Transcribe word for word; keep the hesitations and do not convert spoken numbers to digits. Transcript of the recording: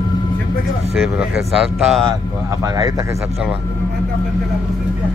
Siempre que Sí, pero que salta, apagadita que saltaba.